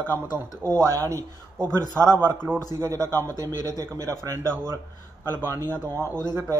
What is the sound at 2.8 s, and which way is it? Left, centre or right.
Speech, right.